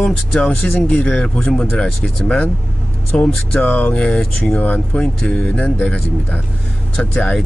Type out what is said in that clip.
소음 측정 시승기를 보신 분들은 아시겠지만 소음 측정의 중요한 포인트는 네 가지입니다. 첫째,